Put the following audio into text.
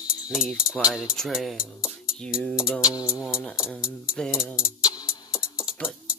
Leave quite a trail you don't wanna unveil. But